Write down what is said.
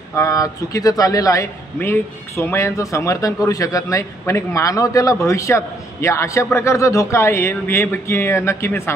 चुकीचं चाललेलं आहे. मी सोमय्यांचं समर्थन करू शकत नाही, पण एक मानवतेला भविष्यात या अशा प्रकारचा धोका आहे हे नक्की मी सांगू.